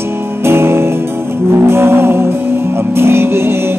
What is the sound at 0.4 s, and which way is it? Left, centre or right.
Music, right.